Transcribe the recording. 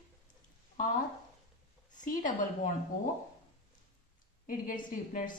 R C double bond O, it gets replaced.